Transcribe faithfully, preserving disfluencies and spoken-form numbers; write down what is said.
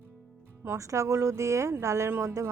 মশলাগুলো দিয়ে ডালের মধ্যে।